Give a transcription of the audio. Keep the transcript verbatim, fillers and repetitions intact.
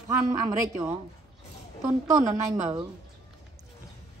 ផនអាមេរិកហ៎ តុនតុនណៃមើល។